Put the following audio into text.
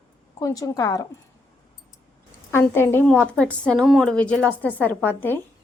కొంచెం కారం. అంతే అండి. మూత పెట్టేసాను. 3 విజిల్ వస్తే సరిపోద్ది.